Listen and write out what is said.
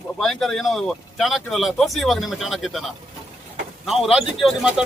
ಭಯಂಕರ ಏನೋ ಚಾಣಕ್ಯರಲ್ಲ, ತೋರಿಸಿ ಇವಾಗ ನಿಮ್ಮ ಚಾಣಕ್ಯತನ. ನಾವು ರಾಜಕೀಯವಾಗಿ ಮಾತಾಡ.